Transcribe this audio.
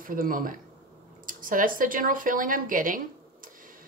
For the moment. So that's the general feeling I'm getting.